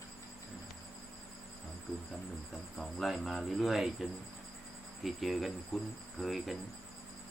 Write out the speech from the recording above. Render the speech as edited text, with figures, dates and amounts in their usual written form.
30 31 32ไล่มาเรื่อยๆ จน ที่เจอกันคุ้นเคยกัน